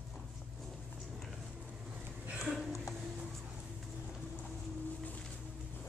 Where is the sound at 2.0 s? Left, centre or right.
Right.